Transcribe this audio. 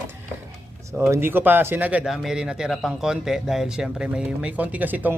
So hindi ko pa sinagad, may natira pang konti dahil syempre may konti kasi itong